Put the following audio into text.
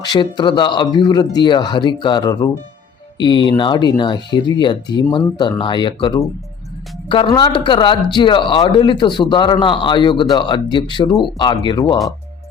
ಕ್ಷೇತ್ರದ ಅಭಿವೃದ್ಧಿಯ ಹರಿಕಾರರು, ಈ ನಾಡಿನ ಹಿರಿಯ ಧೀಮಂತ ನಾಯಕರು, ಕರ್ನಾಟಕ ರಾಜ್ಯ ಆಡಳಿತ ಸುಧಾರಣಾ ಆಯೋಗದ ಅಧ್ಯಕ್ಷರೂ ಆಗಿರುವ.